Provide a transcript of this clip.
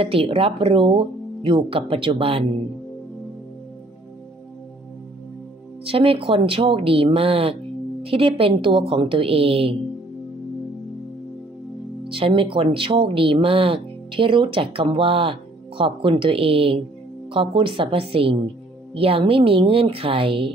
ติรับรู้อยู่กับปัจจุบัน ฉันเป็นคนโชคดีมากที่ได้เป็นตัวของตัวเอง ฉันเป็นคนโชคดีมากที่รู้จักคำว่าขอบคุณตัวเองขอบคุณสรรพสิ่งอย่างไม่มีเงื่อนไข